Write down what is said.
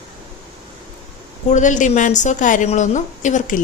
കൂടുതൽ ഡിമാൻഡ്സോ കാര്യങ്ങളോ ഒന്നും ഇവർക്കില്ല.